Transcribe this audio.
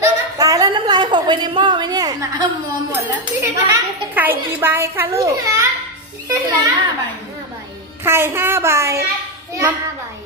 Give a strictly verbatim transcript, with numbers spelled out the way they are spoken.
ตายแล้วน้ำลายหกไปในหม้อไหมเนี่ย น้ำมัวหมดแล้ว ไข่กี่ใบคะลูก ห้าใบ ห้าใบ ไข่ห้าใบ ห้าใบ